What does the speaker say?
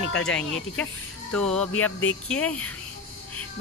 निकल जाएंगे, ठीक है। तो अभी आप देखिए।